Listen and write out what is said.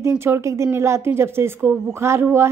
दिन छोड़ के एक दिन नहलाती हूँ जब से इसको बुखार हुआ।